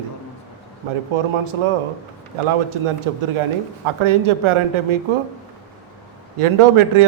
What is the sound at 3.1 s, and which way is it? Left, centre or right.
A man's voice, right.